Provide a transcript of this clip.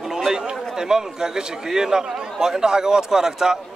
Bilownay ee maamulka kaga sheekeeyeyna waa indhahaaga waad ku aragtaa.